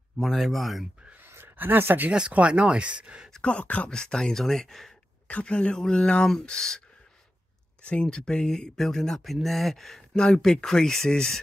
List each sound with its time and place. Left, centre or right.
0.2 s speech: centre
1.2 s a sound: right
2.3 s speech: right
3.4 s speech: left
3.9 s speech: centre
5.3 s speech: left
7.8 s speech: left